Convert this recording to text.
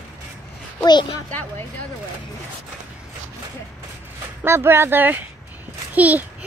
Wait. Not that way, the other way. Okay. My brother, he.